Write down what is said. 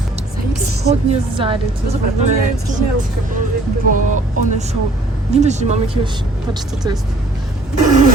Spodnie z Zary, to jest w ogóle Pomijając rozmiarówkę, bo jakby Bo one są. Nie dość, że mam jakiegoś. Patrz, co to jest.